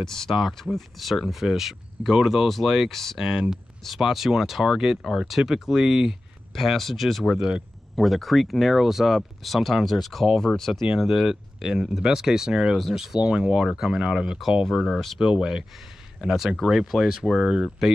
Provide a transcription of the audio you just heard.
It's stocked with certain fish. Go to those lakes, and spots you want to target are typically passages where the creek narrows up. Sometimes there's culverts at the end of it. In the best case scenario is there's flowing water coming out of a culvert or a spillway, and that's a great place where bait